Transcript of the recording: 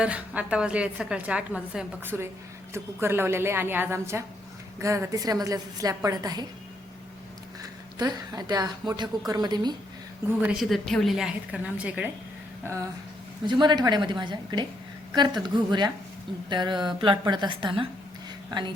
तर आता वाजले आहेत सकाळच्या 8. माझा स्वयंपाक सुरू आहे. तो कुकर लावलेला आहे आणि आज आमच्या घराचा तिसऱ्या मजल्याचा स्लॅब पडत आहे. तर त्या मोठ्या कुकरमध्ये मी घुगऱ्या शिजत ठेवलेल्या आहेत, कारण आमच्या इकडे म्हणजे मराठवाड्यामध्ये माझ्या इकडे करतात घुगऱ्या, तर प्लॉट पडत असताना. आणि